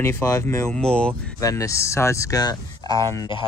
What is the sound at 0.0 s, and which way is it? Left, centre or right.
Speech, centre.